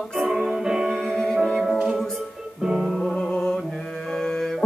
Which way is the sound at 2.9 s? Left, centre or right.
Centre.